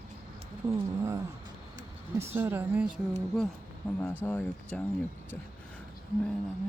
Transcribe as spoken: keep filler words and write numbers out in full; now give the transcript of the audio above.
부활, 옛사람의 죽음. 로마서 육 장 육 절. 아멘, 아멘.